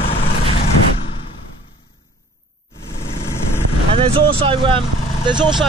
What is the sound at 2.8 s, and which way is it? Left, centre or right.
Vehicle, centre.